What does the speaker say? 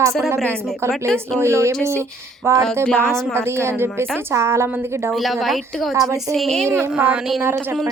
కాకుండా బీస్ ముక్కల ప్లేస్లో ఏమి వాడితే బాగుంటుంది అని చెప్పేసి చాలా మందికి డౌట్ ఇలా వైట్గా వచ్చింది. కాబట్టి సేమ్ మీరేం వాడుతున్నారో.